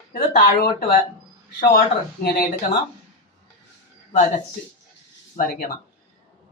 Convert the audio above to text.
ഇത് താഴോട്ട് ഷോൾഡർ ഇങ്ങനെ എടുക്കണം, വരച്ച് വരയ്ക്കണം.